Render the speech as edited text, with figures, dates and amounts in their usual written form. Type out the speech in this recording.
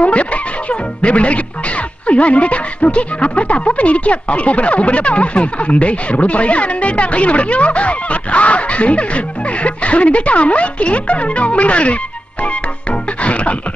അയ്യോ അനന്തേട്ടാ, നോക്കി അപ്പുറത്ത് അപ്പൂപ്പൻ ഇരിക്കുക. അപ്പൂപ്പന്റെ അനന്തേട്ടാ, അനന്തേട്ടാ, അമ്മായി കേൾക്കുന്നുണ്ടോ?